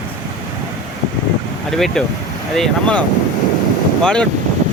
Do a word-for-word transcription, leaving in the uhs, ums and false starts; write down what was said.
అటు పెట్టు, అది రమ్మను వాడు.